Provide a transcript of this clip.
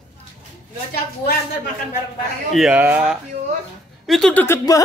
Gak gua ntar makan bareng-bareng. Iya. Itu deket banget.